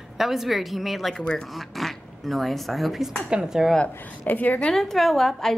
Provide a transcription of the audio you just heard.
That was weird. He made like a weird noise. I hope he's not gonna throw up. If you're gonna throw up, I